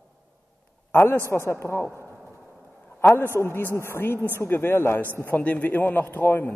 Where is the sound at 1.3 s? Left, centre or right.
Left.